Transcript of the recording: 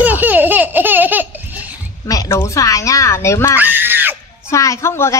Mẹ đố Xoài nhá, nếu mà Xoài không có cái.